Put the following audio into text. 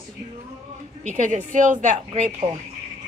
Because it seals that grape hole.